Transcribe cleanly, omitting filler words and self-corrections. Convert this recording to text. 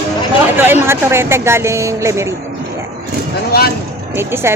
Ito ay mga torete galing Lemery. Ayan. 87.